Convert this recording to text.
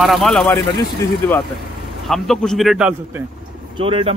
हमारा माल हमारी मर्जी, सीधी सीधी बात है। हम तो कुछ भी रेट डाल सकते हैं, जो रेट।